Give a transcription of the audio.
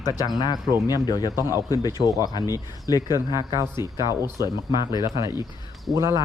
กระจังหน้าโครเมียมเดี๋ยวจะต้องเอาขึ้นไปโชว์ก่อนคันนี้ เลขเครื่อง 5949 โอ้สวยมากๆเลยแล้วขนาดอีกอูละลา